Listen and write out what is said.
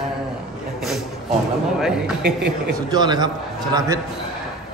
ออกแล้วไหม สุดยอดเลยครับชนาเพชร